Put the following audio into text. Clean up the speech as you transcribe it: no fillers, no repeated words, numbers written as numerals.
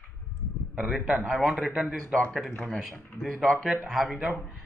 Return. I want to return this docket information. This docket having the